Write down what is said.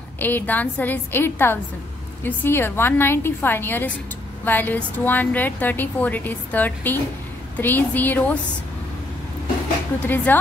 8. The answer is 8000. You see here 195, nearest value is 200, 34 it is 30, 3 zeros, 2 3 is.